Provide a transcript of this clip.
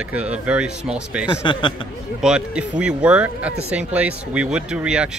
Like a very small space. But if we were at the same place, we would do reaction.